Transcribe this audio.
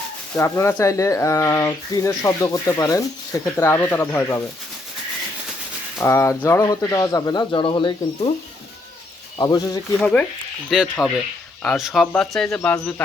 তো আপনারা চাইলে টিনের শব্দ করতে পারেন, সেক্ষেত্রে আরও তারা ভয় পাবে। আর জড়ো হতে দেওয়া যাবে না, জড়ো হলেই কিন্তু অবশেষে কি হবে, ডেথ হবে। আর সব বাচ্চাই যে বাঁচবে।